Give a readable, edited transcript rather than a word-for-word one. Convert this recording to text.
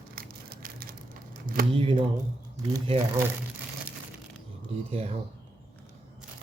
ดีพี่น้อง ดีแท้เฮา ดีแท้เฮา